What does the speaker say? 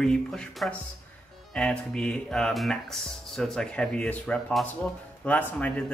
Push press, and it's gonna be max, so it's like heaviest rep possible. The last time I did